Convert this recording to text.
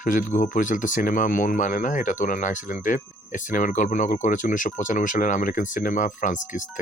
সুজিত গুহ পরিচালিত সিনেমা মন মানে না, এটা তো ওনার নায়ক ছিলেন দেব। এই সিনেমার গল্প নকল করেছে 1995 সালের American cinema France kiss থেকে।